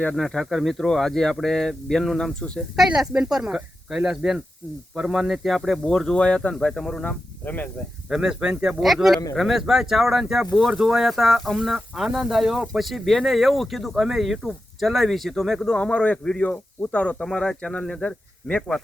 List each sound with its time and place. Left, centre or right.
0.2 s speech: centre
2.7 s speech: centre
7.4 s speech: left
8.1 s speech: centre